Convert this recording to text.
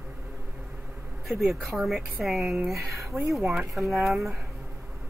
Could be a karmic thing. What do you want from them?